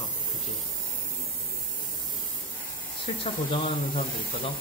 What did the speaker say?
그지? 7차 도장하는 사람들 있거든.